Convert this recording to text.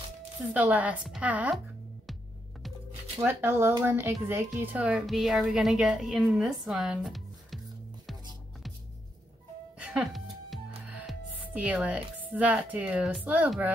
This is the last pack. What Alolan Exeggutor V are we gonna get in this one? Steelix, Xatu, Slowbro,